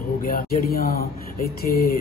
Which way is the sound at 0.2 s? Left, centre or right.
Left.